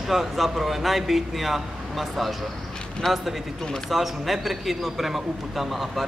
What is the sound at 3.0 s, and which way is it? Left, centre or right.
Speech, centre.